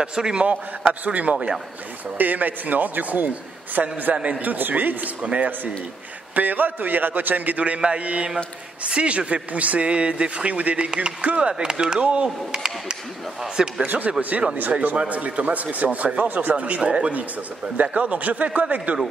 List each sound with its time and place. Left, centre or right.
0.0 s speech: right
1.0 s a man's voice: right
4.4 s a man's voice: right
5.2 s speech: right
6.3 s a man's voice: right
10.9 s speech: right
11.1 s a man's voice: right; by 13.8 s centre
13.8 s speech: right
16.3 s a man's voice: right
16.5 s speech: right